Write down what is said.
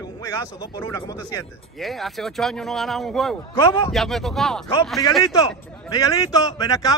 Un juegazo, 2 por 1, ¿cómo te sientes? Bien, hace 8 años no ganaba un juego. ¿Cómo? Ya me tocaba. ¿Cómo? Miguelito, Miguelito, ven acá.